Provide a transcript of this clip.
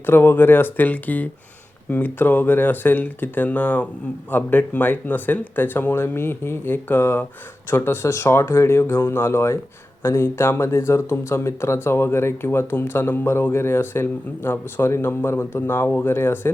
मित्र वगैरे असतील की मित्र वगैरे असेल की त्यांना अपडेट माहीत नसेल, त्याच्यामुळे मी ही एक छोटंसं शॉर्ट व्हिडिओ घेऊन आलो आहे. आणि त्यामध्ये जर तुमचा मित्राचा वगैरे किंवा तुमचा नंबर वगैरे असेल, सॉरी नंबर म्हणतो, नाव वगैरे असेल.